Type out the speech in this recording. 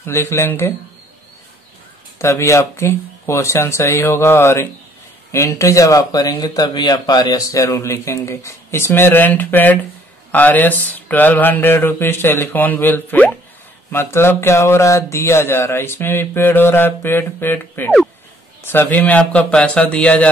लिख लेंगे, तभी आपकी क्वेश्चन सही होगा। और एंट्री जब आप करेंगे तभी आप RS जरूर लिखेंगे। इसमें rent paid RS 1200 rupees, telephone bill paid, मतलब क्या हो रहा है, दिया जा रहा है। इसमें भी पेड हो रहा है, paid paid paid, सभी में आपका पैसा दिया जा।